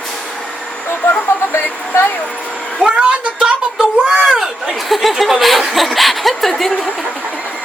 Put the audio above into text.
Oh, parang pababalik tayo. We're on the top of the world! Ay, video pala yun. Ito din eh.